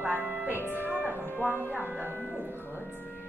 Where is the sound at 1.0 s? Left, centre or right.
Left.